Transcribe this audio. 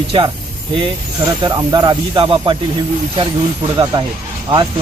विचार हे खरं तर आमदार अभिजित आबा पाटील हे विचार घेऊन पुढे जात आहेत. आज.